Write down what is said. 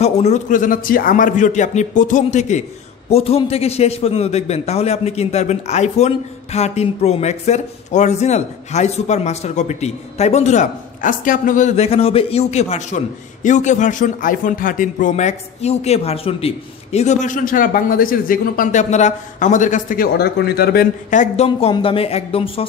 অনুরোধ করে জানাচ্ছি, আমার ভিডিওটি আপনি প্রথম থেকে শেষ পর্যন্ত দেখবেন, তাহলে আপনি কিনতে পারবেন আইফোন 13 প্রো ম্যাক্সের original high super master কপিটি। তাই বন্ধুরা, আজকে আপনাদের দেখানো হবে UK version iPhone 13 Pro Max UK ভার্সনটি। UK version সারা বাংলাদেশের যে কোনো প্রান্তে আপনারা আমাদের কাছ থেকে অর্ডার করে নিতে পারবেন একদম কম দামে, একদম।